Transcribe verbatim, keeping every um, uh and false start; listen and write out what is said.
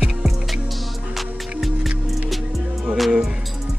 Euh,